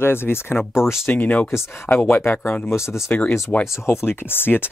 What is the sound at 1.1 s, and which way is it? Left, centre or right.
Speech, left.